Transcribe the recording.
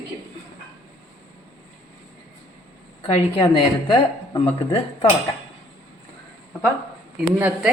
കഴിക്കാൻ നേരത്ത് നമുക്കിത് തുറക്കാം. അപ്പം ഇന്നത്തെ.